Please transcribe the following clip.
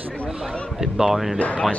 A bit boring, a bit pointless.